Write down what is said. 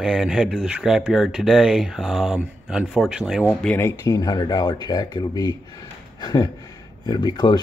And head to the scrapyard today. Unfortunately, it won't be an $1,800 check. It'll be closer.